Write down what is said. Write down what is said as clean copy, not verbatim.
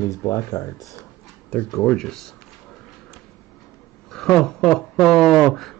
These black cards. They're gorgeous. Ho, ho, ho.